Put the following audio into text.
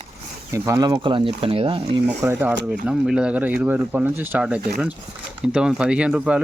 ఈ పండ్ల మొక్కలు అని చెప్పాను కదా, ఈ మొక్కలు అయితే ఆర్డర్ పెట్టినాం. వీళ్ళ దగ్గర 20 రూపాయల నుంచి స్టార్ట్ అవుతాయి ఫ్రెండ్స్. ఇంతమంది 15 రూపాయలు.